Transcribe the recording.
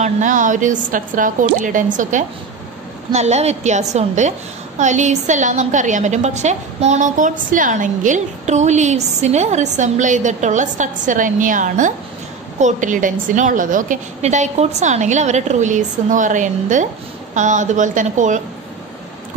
കാണുന്ന ആ ഒരു സ്ട്രക്ചർ, ആ കോട്ടിലിഡൻസൊക്കെ നല്ല വ്യത്യാസമുണ്ട്. ലീവ്സ് എല്ലാം നമുക്കറിയാൻ പറ്റും. പക്ഷേ മോണോകോട്ട്സിലാണെങ്കിൽ ട്രൂ ലീവ്സിന് റിസംബിൾ ചെയ്തിട്ടുള്ള സ്ട്രക്ചർ തന്നെയാണ് കോട്ടിലിഡൻസിനുള്ളത്. ഓക്കെ, ഇനി ഡൈക്കോട്ട്സ് ആണെങ്കിൽ അവരുടെ ട്രൂ ലീവ്സ് എന്ന് പറയുന്നത് അതുപോലെ തന്നെ.